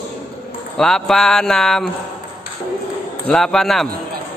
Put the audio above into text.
86. 86.